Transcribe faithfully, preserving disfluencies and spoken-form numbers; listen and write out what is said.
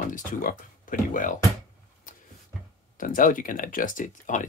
This to work pretty well. Turns out you can adjust it on.